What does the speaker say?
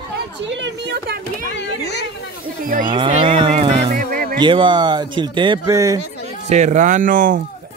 El chile el mío también. Es que yo hice, ve. Lleva chiltepe, serrano.